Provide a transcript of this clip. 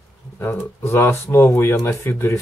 За основу я на фидере.